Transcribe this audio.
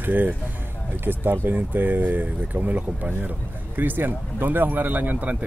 Hay que estar pendiente de cada uno de los compañeros. Cristian, ¿dónde va a jugar el año entrante?